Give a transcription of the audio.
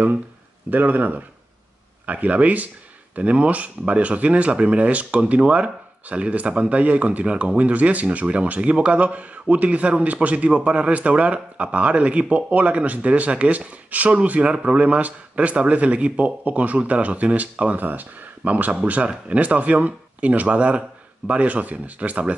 Del ordenador. Aquí la veis, tenemos varias opciones. La primera es continuar, salir de esta pantalla y continuar con Windows 10 si nos hubiéramos equivocado, utilizar un dispositivo para restaurar, apagar el equipo o la que nos interesa, que es solucionar problemas, restablece el equipo o consulta las opciones avanzadas. Vamos a pulsar en esta opción y nos va a dar varias opciones. Restablece.